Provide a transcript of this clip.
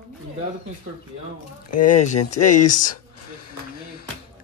Cuidado com o escorpião. É, gente, é isso.